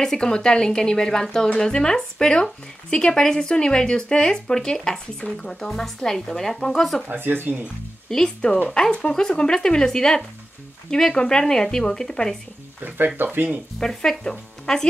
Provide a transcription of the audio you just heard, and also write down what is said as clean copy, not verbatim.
Aparece como tal en qué nivel van todos los demás, pero sí que aparece su nivel de ustedes porque así se ve como todo más clarito, ¿verdad, Esponjoso? Así es, Fini. Listo. Ah, Esponjoso, compraste velocidad. Yo voy a comprar negativo, ¿qué te parece? Perfecto, Fini. Perfecto. Así.